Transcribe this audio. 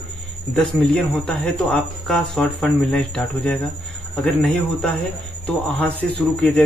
10 million होता है तो आपका शॉर्ट फंड मिलना स्टार्ट हो जाएगा। अगर नहीं होता है तो वहाँ से शुरू किया जाएगा।